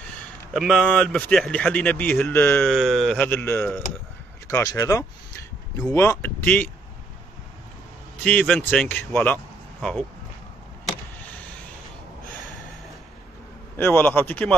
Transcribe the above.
اما المفتاح اللي حلينا به هذا ال cache هذا هو T 25، voilà ها هو. Et voilà خاوتي كيما.